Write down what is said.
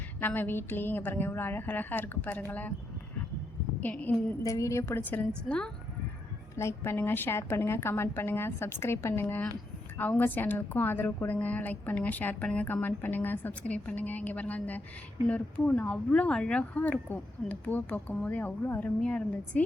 நம்ம வீட்லேயே இங்கே பாருங்கள், எவ்வளோ அழகழகாக இருக்குது பாருங்களேன். இந்த வீடியோ பிடிச்சிருந்துச்சுன்னா லைக் பண்ணுங்கள், ஷேர் பண்ணுங்கள், கமெண்ட் பண்ணுங்கள், சப்ஸ்கிரைப் பண்ணுங்கள். அவங்க சேனலுக்கும் ஆதரவு கொடுங்க. லைக் பண்ணுங்கள், ஷேர் பண்ணுங்கள், கமெண்ட் பண்ணுங்கள், சப்ஸ்கிரைப் பண்ணுங்கள். இங்கே பாருங்கள், அந்த இன்னொரு பூ அவ்வளோ அழகாக இருக்கும். அந்த பூவை பார்க்கும்போதே அவ்வளோ அருமையாக இருந்துச்சு.